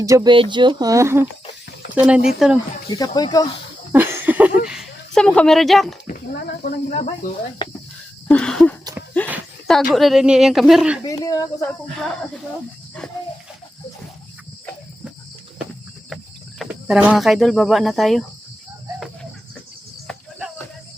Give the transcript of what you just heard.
Medyo. So, nandito na. Ikapoy ko. Sa mo kamera, Jack? Wala na ako nang gilabay. Tago na rin niya yung kamera. Bili na ako sa akong sa cloud. Tara mga kaidol, baba na tayo.